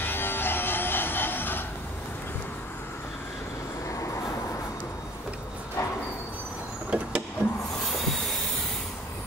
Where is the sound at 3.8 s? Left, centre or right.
Left.